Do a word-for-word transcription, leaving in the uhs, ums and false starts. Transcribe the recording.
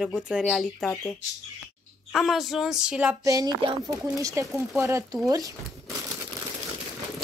Drăguț în realitate. Am ajuns și la Penny, de am făcut niște cumpărături.